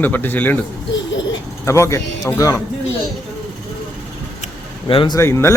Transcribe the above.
പട്ടിശല്യമുണ്ട്. അപ്പൊ ഓക്കെ, നമുക്ക് കാണാം. ഞാൻ മനസ്സിലായി ഇന്നലെ.